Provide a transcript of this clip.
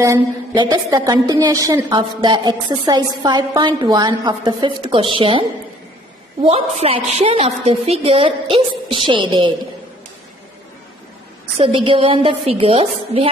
Let us the continuation of the exercise 5.1 of the fifth question. What fraction of the figure is shaded? So they given the figures, we have